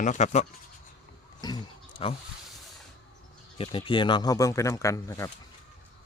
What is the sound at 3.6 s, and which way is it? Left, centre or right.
Speech, left.